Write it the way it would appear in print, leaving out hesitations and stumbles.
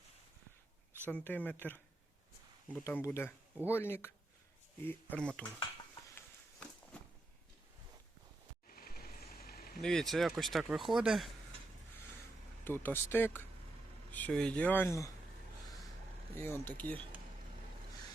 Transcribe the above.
Сантиметр, бо там буде угольник і арматура. Дивіться, якось так виходить. Тут стик, все ідеально. І он такі.